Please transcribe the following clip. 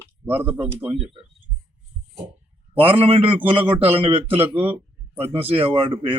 భారత ప్రభుత్వం అని చెప్పాడు. పార్లమెంటును కూలగొట్టాలనే వ్యక్తులకు పద్మశ్రీ అవార్డు పేరు.